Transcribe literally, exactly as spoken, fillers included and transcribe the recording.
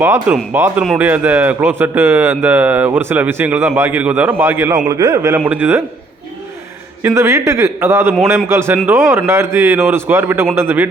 Bathroom பாத்ரூமுடைய அந்த close set, அந்த ஒரு சில விஷயங்கள் தான் பாக்கி இருக்கே தவிர பாக்கி எல்லாம் உங்களுக்கு வேலை முடிஞ்சுது. இந்த வீட்டுக்கு, அதாவது மூணே முக்கால் சென்றும் ரெண்டாயிரத்தி நூறு ஸ்கொயர் ஃபீட்டை கொண்ட இந்த வீட்டு.